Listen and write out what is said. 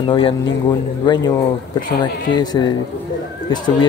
No había ningún dueño o persona que estuviera.